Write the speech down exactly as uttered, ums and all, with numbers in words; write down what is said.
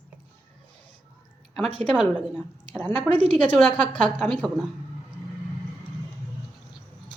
আমার খেতে ভালো লাগে না। রান্না করে দিই, ঠিক আছে, ওরা খাক খাক, আমি খাবো না।